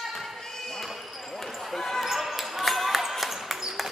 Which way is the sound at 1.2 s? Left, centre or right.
Centre.